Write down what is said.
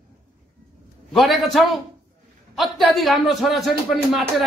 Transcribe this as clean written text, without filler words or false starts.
गरेका छौँ। अत्याधिक हाम्रो छोराछोरी पनि मातेर।